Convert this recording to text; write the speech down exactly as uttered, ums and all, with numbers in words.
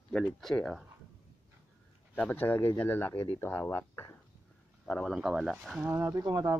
Galit siya, oh. Dapat sa gagawin niya lalaki dito hawak. Para walang kawala. Mga natin kung matapos.